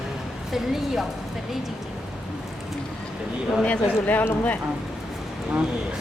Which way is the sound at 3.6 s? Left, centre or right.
Left.